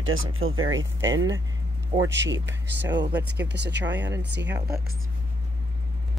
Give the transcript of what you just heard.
It doesn't feel very thin or cheap. So let's give this a try on and see how it looks.